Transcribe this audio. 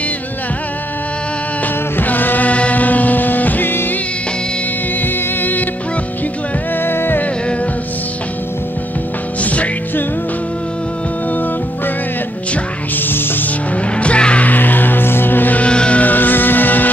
Alive. Broken glass, Satan, bread, trash, trash.